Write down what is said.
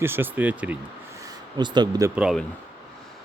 Ще стоять рідні. Ось так буде правильно.